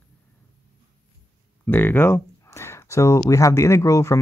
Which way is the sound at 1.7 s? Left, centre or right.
Left.